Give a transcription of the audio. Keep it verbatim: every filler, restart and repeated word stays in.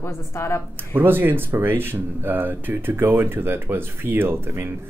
Was a startup. What was your inspiration uh, to, to go into that was field? I mean,